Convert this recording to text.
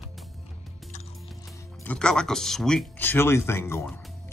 It's got like a sweet chili thing going.